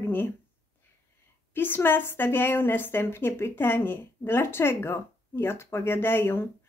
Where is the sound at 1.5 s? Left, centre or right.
Left.